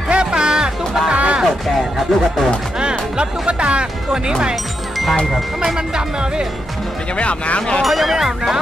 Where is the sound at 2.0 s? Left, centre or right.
Centre.